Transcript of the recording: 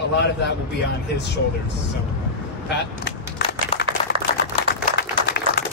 A lot of that will be on his shoulders. So, Pat?